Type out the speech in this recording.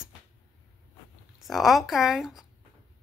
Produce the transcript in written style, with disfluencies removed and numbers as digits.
So, okay.